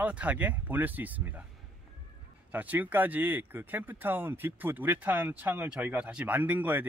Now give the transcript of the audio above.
따뜻하게 보낼 수 있습니다. 자, 지금까지 그 캠프타운 빅풋 우레탄 창을 저희가 다시 만든 거에